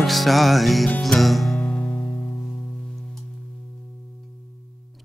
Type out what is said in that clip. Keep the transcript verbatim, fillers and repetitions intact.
Side of love.